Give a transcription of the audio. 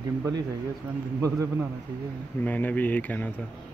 Gimbal ही सही है इसमें, गिम्बल से बनाना चाहिए। मैंने भी यही कहना था।